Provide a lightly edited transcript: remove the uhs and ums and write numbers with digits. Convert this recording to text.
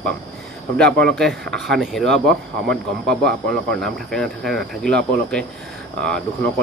পাম। গতিকে আপোনালোকে আশা নেহেৰুৱাব, সময়ত গম পাব আপোনালোকৰ নাম থাকে নাথাকে। নাথাকিলেও আপোনালোকে দুখ নকৰিব।